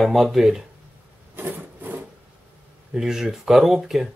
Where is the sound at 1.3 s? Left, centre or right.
Right.